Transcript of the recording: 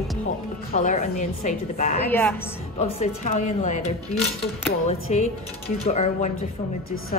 Pop of colour on the inside of the bag. Yes. Obviously Italian leather, beautiful quality. You've got our wonderful Medusa.